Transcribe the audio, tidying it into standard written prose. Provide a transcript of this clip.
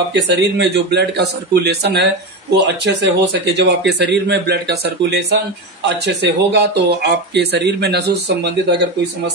आपके शरीर में जो ब्लड का सर्कुलेशन है वो अच्छे से हो सके। जब आपके शरीर में ब्लड का सर्कुलेशन अच्छे से होगा तो आपके शरीर में नसों से संबंधित अगर कोई समस्या।